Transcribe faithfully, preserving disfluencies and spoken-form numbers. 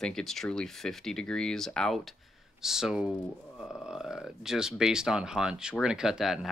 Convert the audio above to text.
Think it's truly fifty degrees out. So uh, just based on hunch, we're gonna cut that in